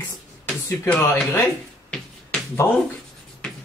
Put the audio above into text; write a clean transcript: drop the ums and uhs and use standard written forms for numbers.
Supérieur à y, donc.